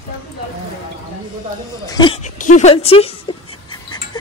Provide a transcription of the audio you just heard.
কি বলছিস?